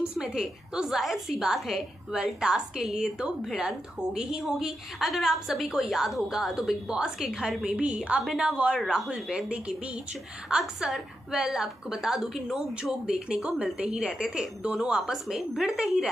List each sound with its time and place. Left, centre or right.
0.3 s a woman's voice: centre
10.8 s a woman's voice: centre